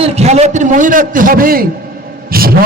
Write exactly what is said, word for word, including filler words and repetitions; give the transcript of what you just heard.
খেলোয়াড়দের মনে রাখতে হবে।